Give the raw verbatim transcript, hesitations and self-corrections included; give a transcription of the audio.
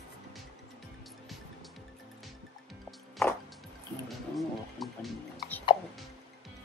அவ்வளோதான், ஓப்பன் பண்ணியாச்சு.